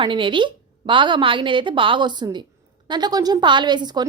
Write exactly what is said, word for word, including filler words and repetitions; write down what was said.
పండినది, బాగా మాగినది అయితే బాగా వస్తుంది. దాంట్లో కొంచెం పాలు వేసేసుకొని.